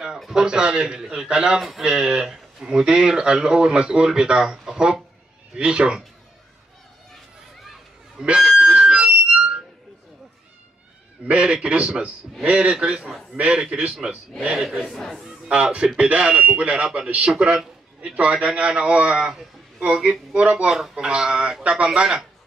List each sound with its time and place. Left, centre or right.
0.3 s speech: centre
8.3 s music: centre
11.2 s a man's voice: right
14.5 s speech: centre
14.9 s speech: centre
15.2 s a man's voice: right
17.3 s a man's voice: centre
20.7 s a man's voice: centre